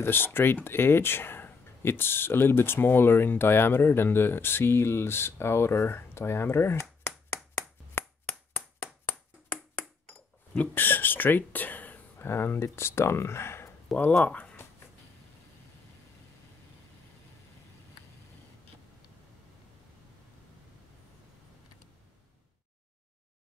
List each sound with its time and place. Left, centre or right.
0.0 s speech: left
9.0 s ping: left
10.7 s speech: left
12.2 s speech: left
13.9 s speech: centre
14.2 s speech: left